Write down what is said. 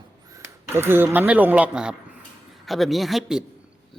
ก็คือมันไม่ลงล็อกนะครับ ถ้าแบบนี้ให้ปิด